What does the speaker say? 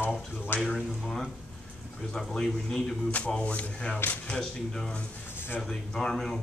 Off to the later in the month, because I believe we need to move forward to have testing done, have the environmental.